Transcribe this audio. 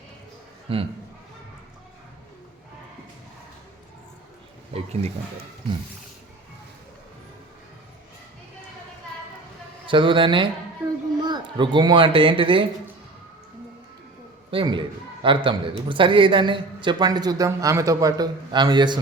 అవి కిందికి అంటారు. చదువు దాన్ని. రుగుము అంటే ఏంటిది? ఏం లేదు, అర్థం లేదు. ఇప్పుడు సరి చేయదాన్ని చెప్పండి చూద్దాం. ఆమెతో పాటు ఆమె చేస్తుంది.